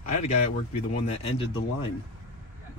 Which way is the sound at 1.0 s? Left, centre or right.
Centre.